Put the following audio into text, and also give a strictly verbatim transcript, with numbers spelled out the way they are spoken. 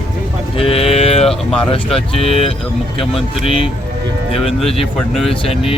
हे महाराष्ट्राचे मुख्यमंत्री देवेंद्रजी फडणवीस यांनी.